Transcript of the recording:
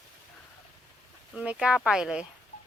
มันไม่กล้าไปเลย